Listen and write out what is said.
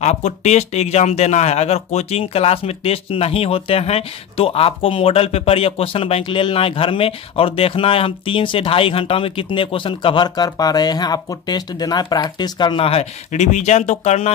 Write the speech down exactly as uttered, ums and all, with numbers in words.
आपको test exam देना है। अगर कोचिंग क्लास में टेस्ट नहीं होते हैं तो आपको मॉडल पेपर या क्वेश्चन बैंक ले लेना है घर में और देखना है हम तीन से ढाई घंटा में कितने क्वेश्चन कवर कर पा रहे हैं। आपको टेस्ट देना है, प्रैक्टिस करना है, रिवीजन तो करना।